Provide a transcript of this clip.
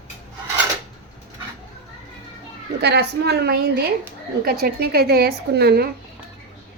ఇంకా రసము అన్నం అయింది. ఇంకా చట్నీకి అయితే వేసుకున్నాను.